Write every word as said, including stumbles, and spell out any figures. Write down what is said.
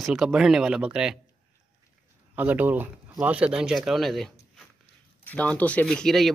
नस्ल का बढ़ने वाला बकरा है। अगर टोरो वापस से दांत चेक कराओ ना, दांतों से अभी खीरा ये।